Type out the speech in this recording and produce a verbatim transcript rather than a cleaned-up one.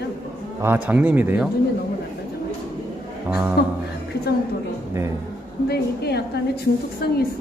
아, 장님이 돼요? 눈이 너무 나빠져가지고. 아, 그 정도로. 네. 근데 이게 약간의 중독성이 있어.